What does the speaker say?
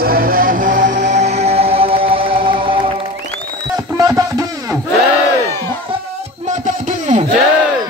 Bharat माता की जय। भारत माता की जय।